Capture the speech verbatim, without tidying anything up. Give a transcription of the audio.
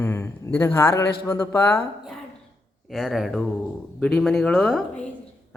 ನಿನಗೆ ಹಾರಗಳು ಎಷ್ಟು ಬಂದಪ್ಪ? ಎರಡು. ಬಿಡಿ ಮನಿಗಳು? ಐದು.